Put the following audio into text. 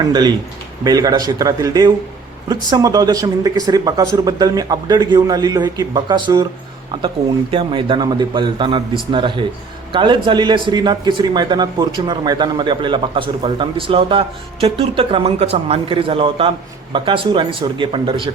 मंडळी, बैलगाडा क्षेत्रातील देव वृत्सम द्वादशम हिंदकेसरी बकासूरबद्दल मी अपडेट घेऊन आलेलो आहे की बकासूर आता कोणत्या मैदानामध्ये पलताना दिसणार आहे. कालच झालेल्या श्रीनाथ केसरी मैदानात, फॉर्च्युनर मैदानामध्ये आपल्याला बकासूर पलताना दिसला होता. चतुर्थ क्रमांकाचा मानकरी झाला होता बकासूर आणि स्वर्गीय पंढरशेठ.